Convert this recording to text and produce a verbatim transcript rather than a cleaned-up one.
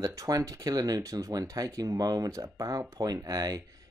The twenty kilonewtons when taking moments about point A.